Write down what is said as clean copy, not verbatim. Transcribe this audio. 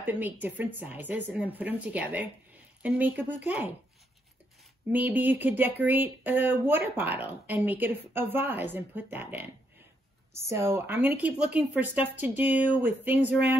And make different sizes and then put them together and make a bouquet. Maybe you could decorate a water bottle and make it a vase and put that in. So I'm going to keep looking for stuff to do with things around.